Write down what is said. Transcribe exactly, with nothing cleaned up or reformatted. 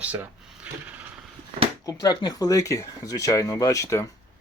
Все. Комплект великий, звичайно, бачите.